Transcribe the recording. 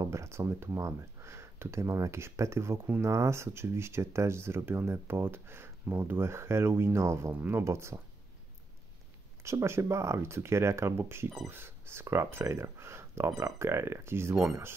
Dobra, co my tu mamy? Tutaj mamy jakieś pety wokół nas, oczywiście też zrobione pod modłę halloweenową. No bo co? Trzeba się bawić, cukierek albo psikus. Scrap Trader. Dobra, okej, jakiś złomiarz.